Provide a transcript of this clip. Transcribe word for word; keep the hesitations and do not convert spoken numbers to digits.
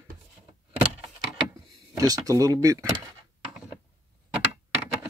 Just a little bit.